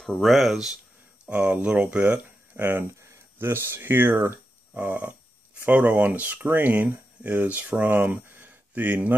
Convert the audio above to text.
Perez a little bit, and this here photo on the screen is from the